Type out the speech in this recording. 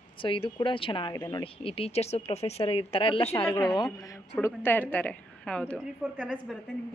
So ಇದು ಕೂಡ ಚೆನ್ನಾಗಿದೆ ನೋಡಿ. ಈ ಟೀಚರ್ಸು, ಪ್ರೊಫೆಸರ್ ಈ ಥರ ಎಲ್ಲ ಸಾರಿಗಳು ಹುಡುಕ್ತಾ ಇರ್ತಾರೆ. ಹೌದು. 3-4 ಕಲರ್ಸ್ ಬರುತ್ತೆ ನಿಮ್ಗೆ.